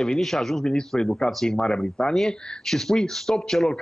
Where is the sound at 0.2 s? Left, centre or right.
Centre.